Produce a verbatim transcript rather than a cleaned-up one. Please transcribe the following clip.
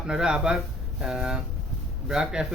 আপনারা আবার ব্রাক অ্যাপে।